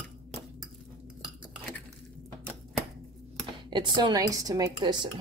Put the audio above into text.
It's so nice to make this at